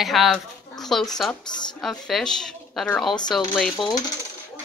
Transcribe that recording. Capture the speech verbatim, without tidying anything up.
I have close-ups of fish that are also labeled.